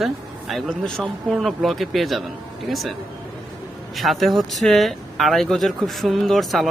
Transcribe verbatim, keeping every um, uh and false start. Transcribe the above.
আর এগুলো কিন্তু সম্পূর্ণ ব্লকে পেয়ে যাবেন, ঠিক আছে? সাথে হচ্ছে আড়াই গজের খুব সুন্দর সালোয়ার।